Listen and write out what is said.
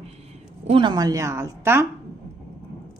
Una maglia alta.